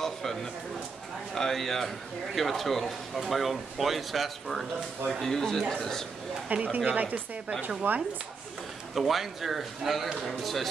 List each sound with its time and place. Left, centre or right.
0.0 s a sound: centre
1.3 s a man's voice: centre
6.5 s speech: right
7.9 s speech: right
8.9 s speech: centre